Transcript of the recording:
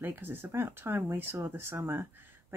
Because it's about time we saw the summer.